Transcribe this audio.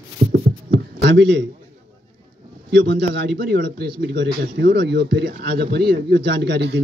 हामीले योभन्दा अगाडि पनि एउटा प्रेस मिट गरेका थियौँ र यो फेरि आज पनि यो जानकारी दिन।